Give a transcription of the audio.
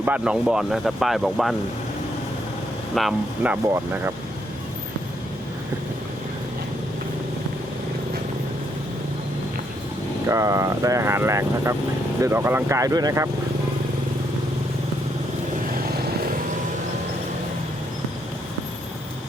บ้านหนองบอนนะแต่ป้ายบอกบ้าน นาบอนนะครับ ก็ได้อาหารแรงนะครับ เดินออกกำลังกายด้วยนะครับ